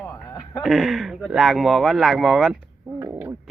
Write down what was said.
ล้างหม้อก่อน ล้างหม้อก่อน โอ้ แ